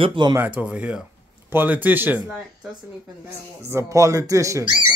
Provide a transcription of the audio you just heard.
Diplomat over here. Politician. He's like, doesn't even know what He's a politician.